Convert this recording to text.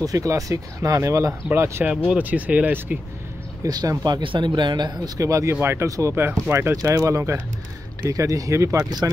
सूफी classic नहाने वाला बड़ा अच्छा है, बहुत अच्छी सेल है इसकी, इस टाइम पाकिस्तानी ब्रांड है। उसके बाद ये वाइटल सोप है, वाइटल चाय वालों का है, ठीक है जी, ये भी पाकिस्तानी।